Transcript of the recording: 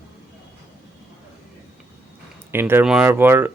Enter মারার পর।